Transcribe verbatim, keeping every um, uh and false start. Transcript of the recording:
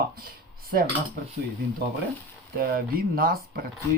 Все, в нас працює він добре. Він у нас працює.